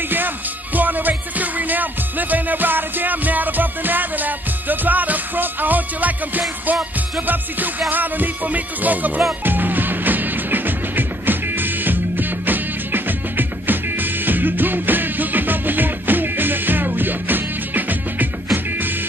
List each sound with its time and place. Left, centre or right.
0.7 s music: right
7.9 s music: right